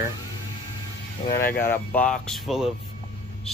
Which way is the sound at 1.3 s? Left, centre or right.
Left.